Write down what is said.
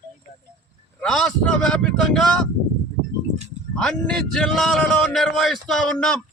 రాష్ట్ర వ్యాప్తంగా అన్ని జిల్లాలలో నిర్వహిస్తూ ఉన్నాం.